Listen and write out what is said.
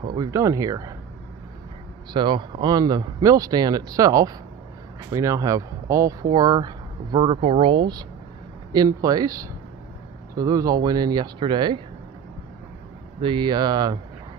What we've done here. So on the mill stand itself, we now have all four vertical rolls in place. So those all went in yesterday. The